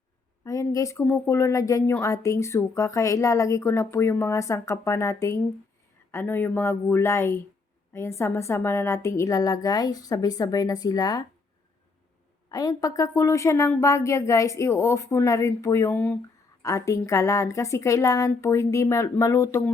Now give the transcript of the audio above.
Ayan guys, kumukulo na dyan yung ating suka. Kaya ilalagay ko na po yung mga sangkapan nating, yung mga gulay. Ayan, sama-sama na nating ilalagay. Sabay-sabay na sila. Ayan, pagkakulo siya ng bagya guys, i-off ko na rin po yung ating kalan. Kasi kailangan po hindi malutong.